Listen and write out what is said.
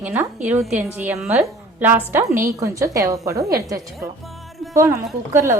25 ml. லாஸ்ட்டாக நெய் கொஞ்சம் தேவைப்படும், எடுத்து வச்சுக்கலாம். இப்போது நம்ம குக்கரில்.